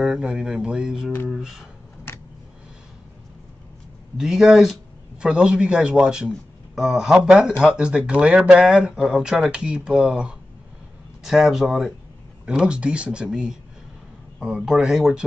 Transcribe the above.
99 Blazers. Do you guys, for those of you guys watching, how bad is the glare bad? I'm trying to keep tabs on it. It looks decent to me. Gordon Hayward to